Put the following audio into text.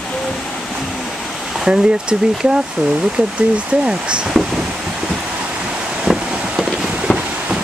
And we have to be careful. Look at these decks.